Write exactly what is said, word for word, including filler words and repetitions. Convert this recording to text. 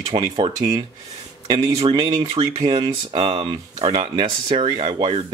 twenty fourteen. And these remaining three pins um, are not necessary. I wired